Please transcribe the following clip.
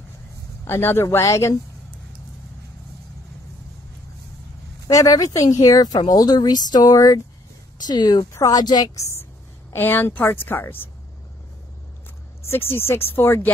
Another wagon. We have everything here from older restored to projects and parts cars. 66 Ford.